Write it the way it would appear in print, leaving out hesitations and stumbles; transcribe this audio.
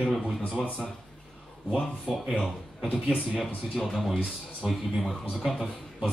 Первая будет называться One for L. Эту пьесу я посвятил одному из своих любимых музыкантов.